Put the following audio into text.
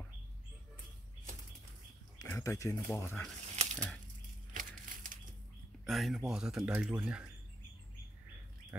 Đấy, tay trên nó bò ra. Đây, nó bò ra tận đây luôn nhá.